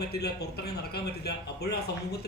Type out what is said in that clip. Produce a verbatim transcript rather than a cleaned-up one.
പറ്റില്ല, പുറത്തിറങ്ങി നടക്കാൻ പറ്റില്ല. അപ്പോഴും ആ സമൂഹത്തിൽ.